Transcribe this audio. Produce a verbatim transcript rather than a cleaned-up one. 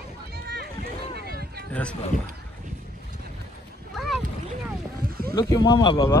Yes, Baba. Look your mama, Baba.